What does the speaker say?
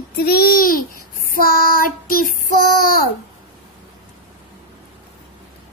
3, 44.